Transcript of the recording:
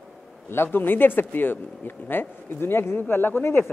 अल्लाह को तुम नहीं देख सकती है, इस दुनिया की ज़िंदगी अल्लाह को नहीं देख सकते।